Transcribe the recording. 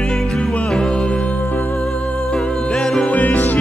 Drink her water. That way she.